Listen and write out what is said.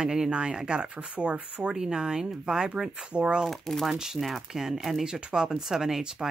$9.99. I got it for $4.49. Vibrant floral lunch napkin, and these are 12 7/8 by